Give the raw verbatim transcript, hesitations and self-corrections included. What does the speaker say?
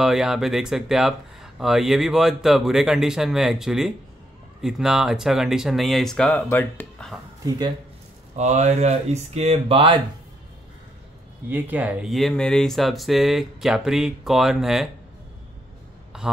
यहाँ पे देख सकते हैं आप। ये भी बहुत बुरे कंडीशन में है एक्चुअली, इतना अच्छा कंडीशन नहीं है इसका, बट हाँ ठीक है। और इसके बाद ये क्या है, ये मेरे हिसाब से कैप्रिकॉर्न है। हाँ।